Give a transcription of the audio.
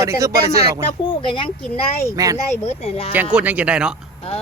นี่คือบ่ได้ซื้อดอก ตั้งแต่หมากตะพูก็ยังกินได้ แม่น กินได้เบิดนั่นล่ะ แกงคูนยังกินได้เนาะ เอ